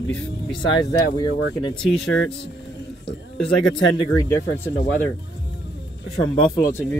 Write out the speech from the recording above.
Besides that, we are working in t-shirts. There's like a 10-degree difference in the weather from Buffalo to New